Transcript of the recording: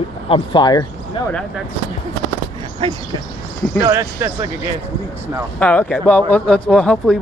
I'm fire. No, that's no, that's like a gas leak smell. Oh, okay. Well, hopefully.